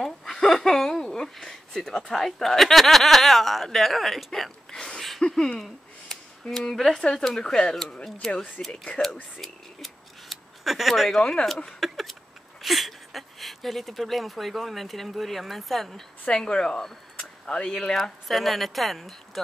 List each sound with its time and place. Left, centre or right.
0.0 s chuckle: centre
1.0 s speech: centre
6.1 s a sound: centre
6.5 s a woman's voice: centre
8.6 s speech: left
9.4 s scissors: centre
11.1 s speech: centre
11.6 s a sound: centre
12.6 s speech: centre
16.3 s speech: centre
18.0 s a woman's voice: centre